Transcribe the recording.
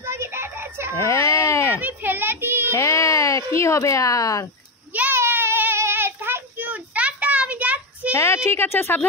হ্যাঁ। আমি ফেলে দিই। হ্যাঁ, কি হবে আর? Thank you, tata, আমি যাচ্ছি। হ্যাঁ, ঠিক আছে, সাবধানে।